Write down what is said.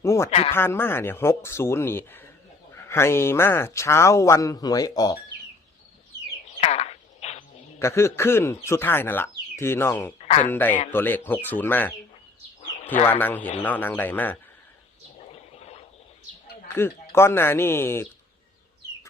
งวดที่ผ่านมาเนี่ย60นี่ให้มาเช้าวันหวยออก ค่ะ ก็คือคืนสุดท้ายนั่นละที่น้องเพิ่นได้ตัวเลข60มา ที่ว่านางเห็นเนาะนางใดมา คือก่อนหน้านี้